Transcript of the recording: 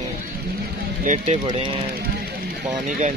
लेटे पड़े हैं, पानी का।